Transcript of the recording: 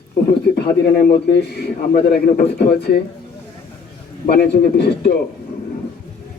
উপস্থিত হাজিরানের মজলিস, আমরা যারা এখানে উপস্থিত হয়েছি, বানিয়াচংয়ের বিশিষ্ট।